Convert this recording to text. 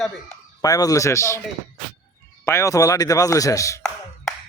পায়ে বাজলে শেষ, পায়ে অথবা লাঠিতে বাজলে শেষ।